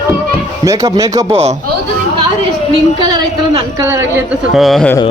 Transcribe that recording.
Makeup makeup. ಹೌದು, ನಿನ್ car ಎಷ್ಟು ನಿನ್ ಕಲರ್ ಐತಲ್ಲ, ನನ್ ಕಲರ್ ಆಗ್ಲಿ ಅಂತ ಸ್ವಲ್ಪ.